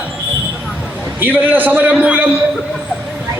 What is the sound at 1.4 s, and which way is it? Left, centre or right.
Speech, right.